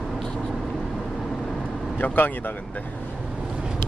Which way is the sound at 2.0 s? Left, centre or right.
Left.